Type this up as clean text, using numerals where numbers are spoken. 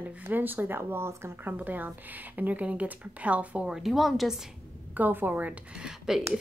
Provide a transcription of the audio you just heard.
And eventually that wall is going to crumble down and you're going to get to propel forward. You won't just go forward, but if